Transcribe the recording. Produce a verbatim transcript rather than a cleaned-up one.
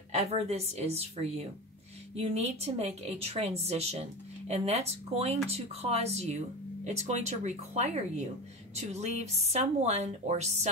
Whatever this is for you. You need to make a transition, and that's going to cause you, it's going to require you to leave someone or